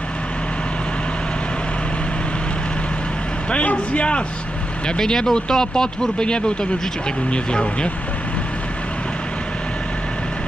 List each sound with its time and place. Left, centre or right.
3.5 s speech: left
4.9 s speech: centre